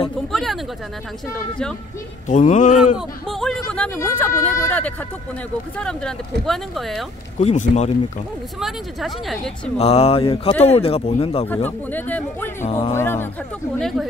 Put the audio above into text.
돈벌이 하는 거잖아, 당신도 그죠? 돈을 그리고 뭐 올리고 나면 문자 보내고 이래야 돼, 카톡 보내고 그 사람들한테 보고하는 거예요. 그게 무슨 말입니까? 뭐 무슨 말인지 자신이 알겠지 뭐. 아, 예. 카톡을 네. 내가 보낸다고요? 카톡 보내되 뭐 올리고 뭐 이러면 카톡 보내고.